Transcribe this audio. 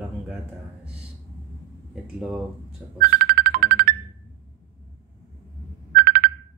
Akong gatas, itlog, tapos kanin.